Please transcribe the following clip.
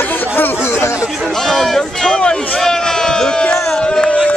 Oh, no toys! Look out!